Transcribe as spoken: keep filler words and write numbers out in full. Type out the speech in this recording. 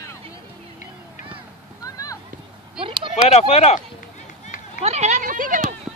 Fuera, fuera. Corre, Gerardo, síguelo.